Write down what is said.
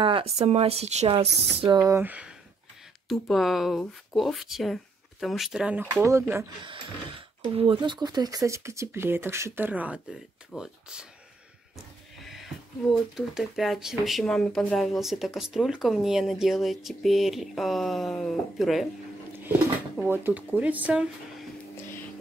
Я сама сейчас тупо в кофте, потому что реально холодно. Вот, но с кофтой, кстати, теплее, так что это радует. Вот. Вот тут опять, в общем, маме понравилась эта кастрюлька, мне она делает теперь пюре. Вот тут курица.